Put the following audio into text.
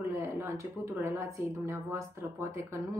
La începutul relației dumneavoastră poate că nu